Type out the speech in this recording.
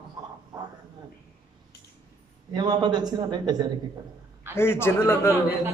ఏం ఆపద వచ్చినా ద్వైతాచార్యకి ఇక్కడ. ఈ జనులందరూ.